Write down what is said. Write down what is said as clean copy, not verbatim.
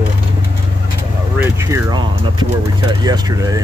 Ridge here on up to where we cut yesterday.